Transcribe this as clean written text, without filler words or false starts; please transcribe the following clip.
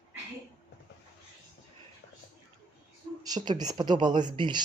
Що тобі сподобалось більше?